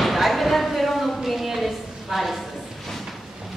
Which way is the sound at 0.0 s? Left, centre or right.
Centre.